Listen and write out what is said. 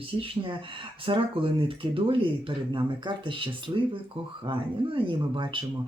Січня Саракули нитки долі, і перед нами карта «Щасливе кохання». Ну, на ній ми бачимо